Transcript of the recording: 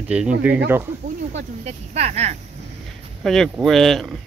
Ces yeej twb rau. Koj yog kuv.